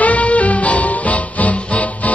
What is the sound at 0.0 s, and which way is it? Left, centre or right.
Music, left.